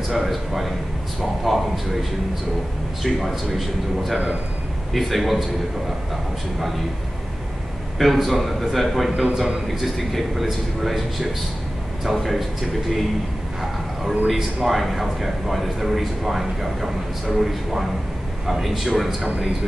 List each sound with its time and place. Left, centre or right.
0.1 s speech: centre
3.0 s speech: centre
8.0 s speech: centre
14.0 s speech: centre
19.2 s a man's voice: right